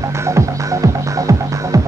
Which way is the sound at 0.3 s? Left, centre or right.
Right.